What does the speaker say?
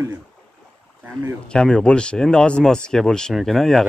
Million. Kami yo'q. Kami yo'q bo'lishi. Endi oz-mozga bo'lishi mumkin, a, yog'i.